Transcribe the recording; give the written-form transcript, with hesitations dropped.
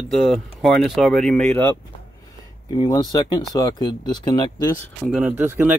The harness already made up. Give me 1 second so I could disconnect this. I'm gonna disconnect.